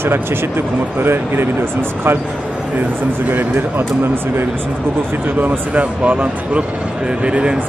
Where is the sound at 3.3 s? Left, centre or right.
Right.